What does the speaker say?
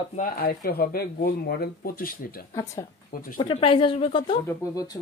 আপনার আরেকটা হবে গোল মডেল 25 লিটার। আচ্ছা, ওটার প্রাইস আসবে কত? ওটা পড়বে হচ্ছে।